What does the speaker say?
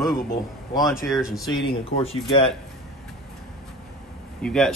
Movable lawn chairs and seating. Of course, you've got